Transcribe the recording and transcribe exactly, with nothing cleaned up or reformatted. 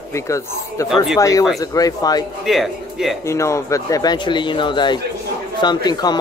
Because the first fight, it was a great fight. Yeah, yeah. You know, but eventually, you know, like something come.